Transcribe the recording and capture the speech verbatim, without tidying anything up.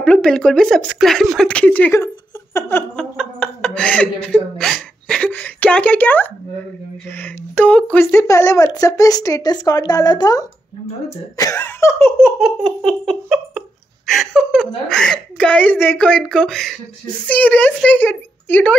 आप लोग बिल्कुल भी सब्सक्राइब मत कीजिएगा। क्या क्या क्या? तो कुछ दिन पहले व्हाट्सएप पे स्टेटस कौन डाला था? गाइस देखो इनको, seriously you don't.